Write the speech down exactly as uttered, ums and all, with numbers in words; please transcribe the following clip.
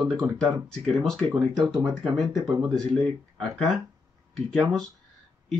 De conectar. Si queremos que conecte automáticamente, podemos decirle acá, cliqueamos y